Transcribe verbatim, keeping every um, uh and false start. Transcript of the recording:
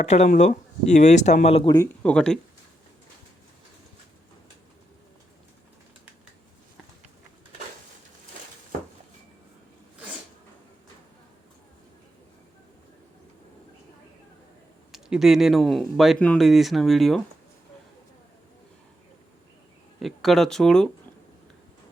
కట్టడంలో ఈ వెయ్యి స్తంభాల గుడి ఒకటి. ఇది నేను బయట నుండి తీసిన వీడియో. ఎక్కడ చూడు.